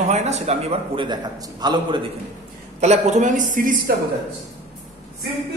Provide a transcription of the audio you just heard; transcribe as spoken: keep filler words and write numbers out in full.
হয় না সেটা আমি এবার করে দেখাচ্ছি, ভালো করে দেখে নিন। তাহলে প্রথমে আমি সিরিজটা বোঝাচ্ছি। সিম্পল।